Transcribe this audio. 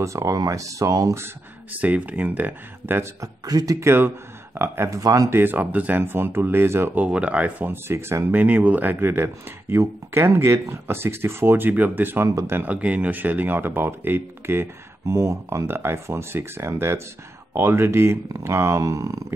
All my songs saved in there. That's a critical advantage of the Zenfone 2 Laser over the iPhone 6, and many will agree that you can get a 64 GB of this one, but then again you're shelling out about 8K more on the iPhone 6, and that's already